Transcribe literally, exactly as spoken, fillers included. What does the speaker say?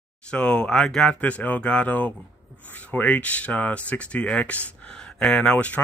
So I got this Elgato for H sixty X, and I was trying.